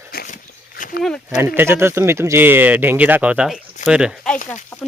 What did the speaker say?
आणि त्याच्यातच तुम्ही तुमची ढेंगी दाखवता बरं. ऐका आपण.